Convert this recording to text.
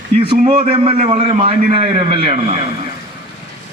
ഈ സുമോദ് MLA വളരെ മാന്യനായ ഒരു MLA ആണെന്നാണ്.